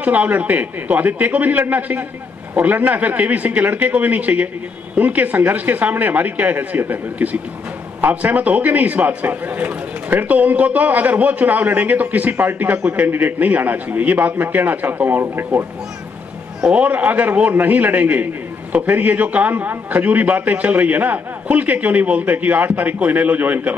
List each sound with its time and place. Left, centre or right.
0.0 s a man's voice: right
16.6 s a man's voice: right